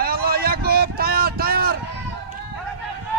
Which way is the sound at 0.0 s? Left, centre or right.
Right.